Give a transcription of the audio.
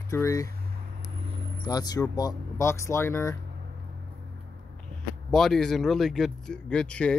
Factory. That's your Boxliner. Body is in really good shape.